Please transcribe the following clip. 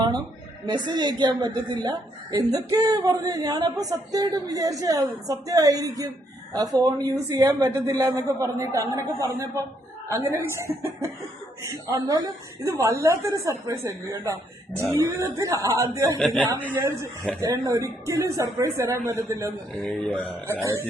കാണും, മെസ്സേജ് അയക്കാൻ പറ്റത്തില്ല എന്തൊക്കെ പറഞ്ഞ്. ഞാനപ്പോ സത്യമായിട്ടും വിചാരിച്ച സത്യമായിരിക്കും, ഫോൺ യൂസ് ചെയ്യാൻ പറ്റത്തില്ല എന്നൊക്കെ പറഞ്ഞിട്ട് അങ്ങനെയൊക്കെ പറഞ്ഞപ്പോ അങ്ങനെ എന്നാലും ഇത് വല്ലാത്തൊരു സർപ്രൈസ് ആയിരുന്നു കേട്ടോ. ജീവിതത്തിൽ ആദ്യമായിട്ട് ഞാൻ വിചാരിച്ചു ചേട്ടൻ ഒരിക്കലും സർപ്രൈസ് തരാൻ പറ്റത്തില്ലെന്ന്. Iya, saya.